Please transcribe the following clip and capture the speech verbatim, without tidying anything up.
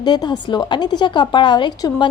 देत हसलो आणि तिच्या कपाळावर एक चुंबन.